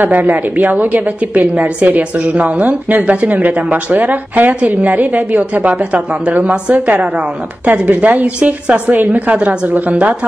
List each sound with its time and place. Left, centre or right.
0.0 s a woman's voice: right